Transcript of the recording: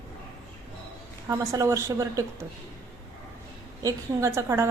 हा मसाला वर्षभर टिकतो. एक हिंगाचा खडा.